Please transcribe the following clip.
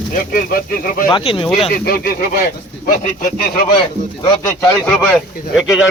31, 32 रुपये. बाकी नाही, उद्या. 33, 34 रुपये, 35, 36 रुपये, 34, 40 रुपये, 41.